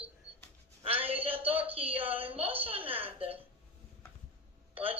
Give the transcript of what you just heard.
Ah, eu já tô aqui, ó, emocionada. Pode.